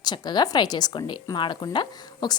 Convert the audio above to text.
చక్కగా ఫ్రై చేసుకోండి, మాడకుండా. ఒకసారి.